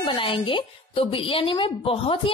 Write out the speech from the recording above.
बनाएंगे तो बिरयानी में बहुत ही।